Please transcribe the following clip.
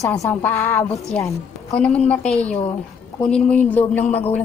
Saan saan pa aabot yan. Ikaw naman, Mateo, kunin mo yung loob ng magulang.